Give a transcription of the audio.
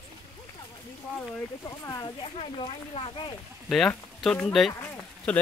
Đi qua rồi, cái chỗ mà rẽ hai đường anh đi lạc ấy. Đấy á, chỗ đấy.